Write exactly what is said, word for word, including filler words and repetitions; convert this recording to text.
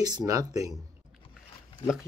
Nothing. Laki.